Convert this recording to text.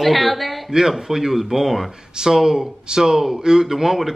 Have that? Yeah, before you was born. So the one with the